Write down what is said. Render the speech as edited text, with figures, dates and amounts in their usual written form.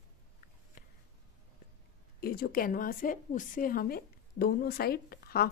ये जो कैनवास है उससे हमें दोनों साइड हाफ।